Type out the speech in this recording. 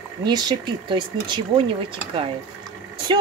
Не шипит, то есть ничего не вытекает. Все.